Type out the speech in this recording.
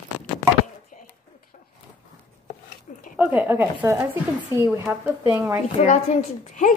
Okay, so as you can see, we have the thing right here. Forgot to hey.